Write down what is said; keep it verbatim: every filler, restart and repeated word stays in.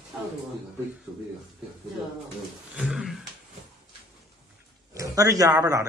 差不多。这个背手这个，这个这个，嗯。那是鸭巴咋的？